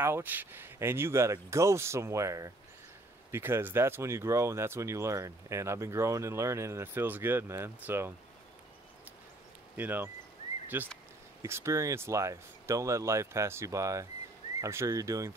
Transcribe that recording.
Couch and you got to go somewhere, because that's when you grow and that's when you learn. And I've been growing and learning, and it feels good, man. So, just experience life. Don't let life pass you by. I'm sure you're doing